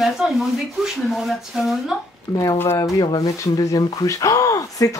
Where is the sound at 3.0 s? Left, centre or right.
Left.